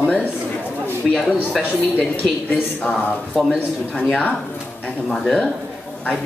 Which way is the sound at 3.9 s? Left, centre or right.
Left.